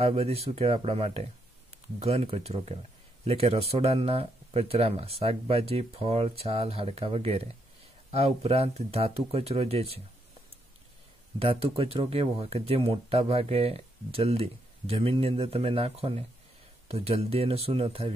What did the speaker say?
આ બધી શું કહેવાય આપણા માટે? ઘન કચરો કહેવાય. એટલે કે રસોડાના કચરામાં શાકભાજી, ફળ, છાલ, હાડકાં વગેરે. આ ઉપરાંત ધાતુ કચરો જે છે, ધાતુ કચરો કેવો હોય કે જે મોટા ભાગે જલ્દી જમીનની અંદર તમે નાખો ને તો જલ્દી એનું શું ન થાય?